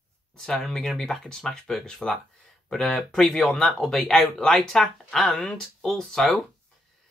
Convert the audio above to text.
So, and we're going to be back at Smashburgers for that. But a preview on that will be out later. And also,